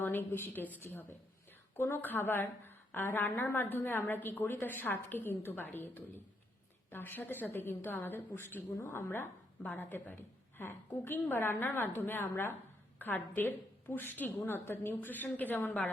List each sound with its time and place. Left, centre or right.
0.0 s a woman's voice: left